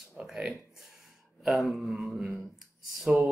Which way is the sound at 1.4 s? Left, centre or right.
Centre.